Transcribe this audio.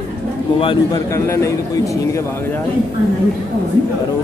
Mobile ऊपर कर ले, नहीं तो कोई छीन के भाग जाए। और।